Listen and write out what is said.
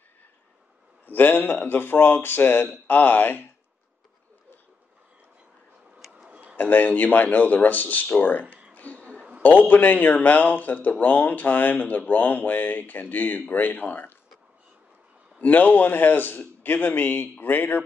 Then the frog said, I, and then you might know the rest of the story. Opening your mouth at the wrong time in the wrong way can do you great harm. No one has given me greater